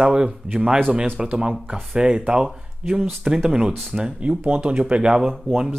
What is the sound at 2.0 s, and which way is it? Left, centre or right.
Speech, right.